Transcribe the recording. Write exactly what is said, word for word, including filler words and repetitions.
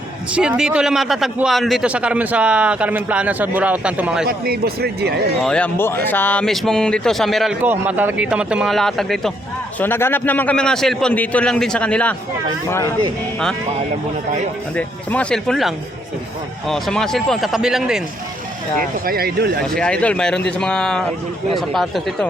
Si dito lang matatagpuan dito sa Carmen sa Carmen Planas sa Burautan to mga Tapat ni Boss Reggie, ayan. Oh, yan bu- sa mismong dito sa Meralco, matakita mo itong mga latag dito. So naghanap naman kami ng cellphone dito lang din sa kanila. Mga Pwede. Ha? Paalam muna tayo. Hindi. Sa mga cellphone lang. Cellphone. Oh, sa mga cellphone katabi lang din. Yan. Dito kay Idol. Oh, si Idol, mayroon din sa mga, mga sapatos dito.